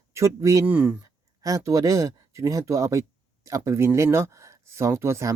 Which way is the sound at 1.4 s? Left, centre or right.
Right.